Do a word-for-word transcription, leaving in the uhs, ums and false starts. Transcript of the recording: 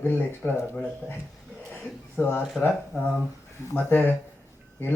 Bill extra ಬೀಳುತ್ತೆ. So ಆ ಥರ. ಮತ್ತು.